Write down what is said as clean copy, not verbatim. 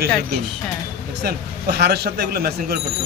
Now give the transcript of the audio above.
Turkish, হ্যাঁ। দেখছেন, ও হারের সাথে এগুলো ম্যাচিং করে পড়তে।